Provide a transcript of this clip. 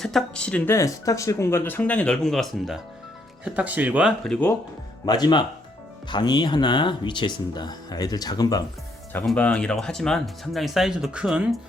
세탁실인데 세탁실 공간도 상당히 넓은 것 같습니다. 세탁실과 그리고 마지막 방이 하나 위치해 있습니다. 아이들 작은 방이라고 하지만 상당히 사이즈도 큰.